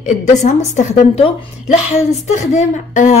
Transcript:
الدسم استخدمته. رح نستخدم.